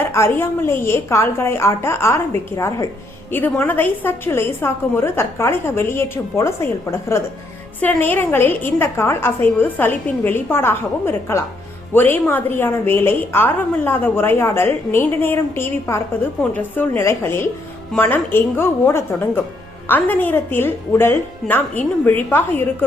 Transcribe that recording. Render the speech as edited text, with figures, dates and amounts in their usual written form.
அறியாமலேயே கால்களை ஆட்ட ஆரம்பிக்கிறார்கள். இது மனதை சற்று லேசாக்கும் ஒரு தற்காலிக வெளியேற்றம் போல செயல்படுகிறது. சில நேரங்களில் இந்த கால் அசைவு சலிப்பின் வெளிப்பாடாகவும் இருக்கலாம். ஒரே மாதிரியான வேலை, ஆர்வமில்லாத உரையாடல், நீண்ட நேரம் டிவி பார்ப்பது போன்ற சூழ்நிலைகளில் மனம் எங்கோ ஓடத் தொடங்கும். அந்த நேரத்தில் உடல் நாம் இன்னும் விழிப்பாக இருக்கிறோம்.